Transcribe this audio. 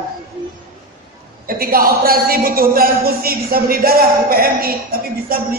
Ketika operasi butuh transfusi bisa beli darah ke PMI, tapi bisa beli.